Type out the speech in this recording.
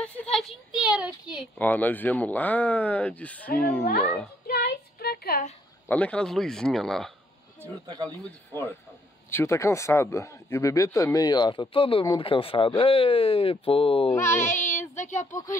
A cidade inteira aqui. Ó, nós viemos lá de cima. Lá de trás pra cá. Lá naquelas luzinhas lá. O tio tá com a língua de fora. O tio tá cansado. E o bebê também, ó. Tá todo mundo cansado. Ei, povo. Mas daqui a pouco a